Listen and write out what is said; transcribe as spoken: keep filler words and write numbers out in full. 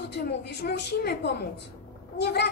Co ty mówisz? Musimy pomóc. Nie wracaj.